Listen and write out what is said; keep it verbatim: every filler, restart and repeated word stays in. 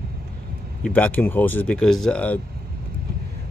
Your vacuum hoses, because uh,